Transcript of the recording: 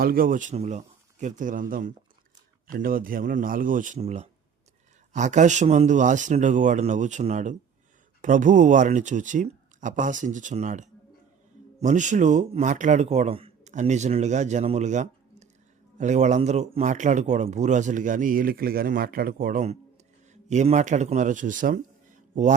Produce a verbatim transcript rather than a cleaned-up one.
నాలుగో వచనంలో, కీర్తన గ్రంథం రెండవ అధ్యాయంలో నాలుగో వచనంలో, ఆకాశమందు ఆసీనుడగువాడు నవ్వుచున్నాడు, ప్రభువు వారిని చూచి అపహసించుచున్నాడు. మనుషులు మాట్లాడుకోవడం, అన్ని జనులుగా జనములుగా, అలాగే వాళ్ళందరూ మాట్లాడుకోవడం, భూరాజులు కానీ ఏలికలు కానీ మాట్లాడుకోవడం, ఏం మాట్లాడుకున్నారో చూసాం.